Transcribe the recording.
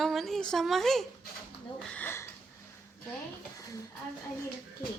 Man eh, sama eh. Nope. Okay. I need a key.